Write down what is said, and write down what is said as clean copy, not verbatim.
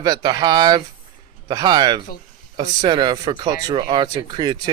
At the Hive, a center for cultural arts and creativity.